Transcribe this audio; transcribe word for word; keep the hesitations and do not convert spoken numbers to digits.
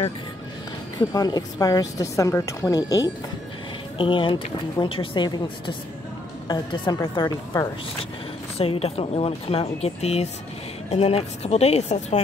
Coupon expires December twenty-eighth, and the winter savings dis- uh, December thirty-first. So you definitely want to come out and get these in the next couple days. That's why.